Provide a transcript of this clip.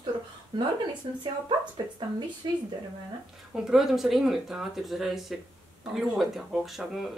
Un organisms jau pats pēc tam visu izdara, vai ne? Un, protams, arī imunitāte uzreiz ir ļoti augšā. Nu,